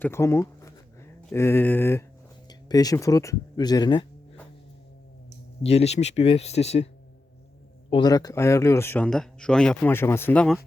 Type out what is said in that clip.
Com'u Passionfruit üzerine gelişmiş bir web sitesi olarak ayarlıyoruz şu anda. Şu an yapım aşamasında ama.